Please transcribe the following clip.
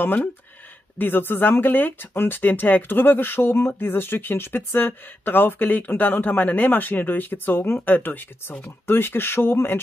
Die so zusammengelegt und den Tag drüber geschoben, dieses Stückchen Spitze draufgelegt und dann unter meine Nähmaschine durchgeschoben,